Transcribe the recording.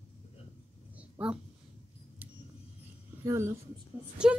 Well, I don't know if I'm supposed to turn.